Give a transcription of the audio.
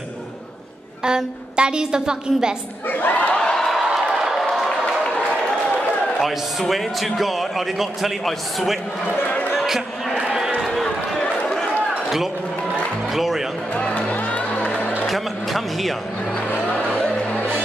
Daddy's the fucking best. I swear to God, I did not tell you, I swear. Gloria, come here.